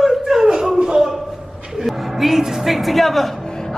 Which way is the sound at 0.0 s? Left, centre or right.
Centre.